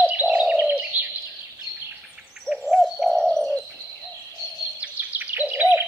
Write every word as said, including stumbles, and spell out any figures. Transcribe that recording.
(no speech)